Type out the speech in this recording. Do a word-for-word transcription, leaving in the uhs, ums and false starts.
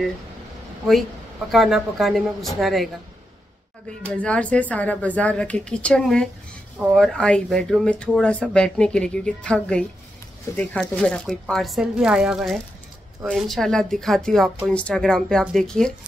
वही पकाना पकाने में घुसना रहेगा। आ गई बाज़ार से, सारा बाज़ार रखे किचन में और आई बेडरूम में थोड़ा सा बैठने के लिए क्योंकि थक गई। तो देखा तो मेरा कोई पार्सल भी आया हुआ है, तो इंशाल्लाह दिखाती हूँ आपको इंस्टाग्राम पे, आप देखिए।